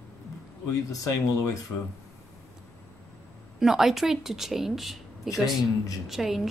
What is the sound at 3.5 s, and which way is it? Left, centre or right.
A woman's voice, centre.